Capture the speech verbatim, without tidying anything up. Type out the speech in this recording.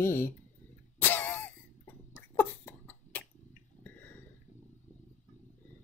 Me.